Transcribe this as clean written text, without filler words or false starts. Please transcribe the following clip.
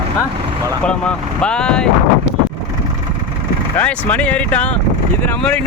ஆ போலாமா? Bye guys. மணி ஏறிட்டான். இது நம்ம.